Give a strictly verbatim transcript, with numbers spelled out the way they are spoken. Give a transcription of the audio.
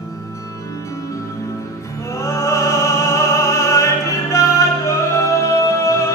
I did not know.